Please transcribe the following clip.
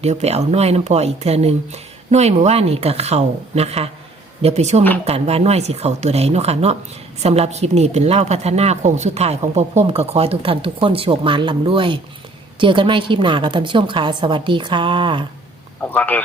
เดี๋ยวไปเอาน้อยนำพ่ออีกเทื่อหนึ่ง น้อยมื้อวานนี่ก็เข้านะคะ เดี๋ยวไปชมนำกันว่าน้อยสิเข้าตัวใดเนาะค่ะเนาะ สำหรับคลิปนี้เป็นลาวพัฒนาโค้งสุดท้ายของพ่อพรหม ก็ขอให้ทุกท่านทุกคนโชคหมานร่ำรวย เจอกันใหม่คลิปหน้าค่ะท่านผู้ชมค่ะ สวัสดีค่ะ สวัสดี